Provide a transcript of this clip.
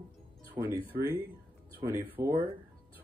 23, 24,